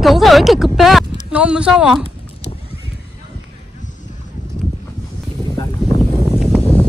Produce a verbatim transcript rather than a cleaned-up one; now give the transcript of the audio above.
경사 왜 이렇게 급해? 너무 무서워.